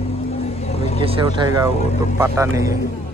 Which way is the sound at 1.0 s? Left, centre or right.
Centre.